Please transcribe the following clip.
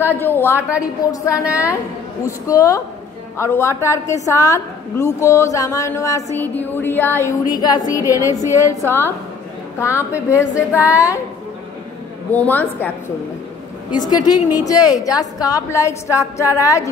का जो watery portion है उसको, और वाटर के साथ glucose, amino acid, urea, uric acid, NaCl सब कहाँ पे भेज देता है? बोमान्स कैप्सूल में। इसके ठीक नीचे just cup like structure है।